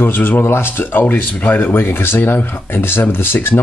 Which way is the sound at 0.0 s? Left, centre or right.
Left.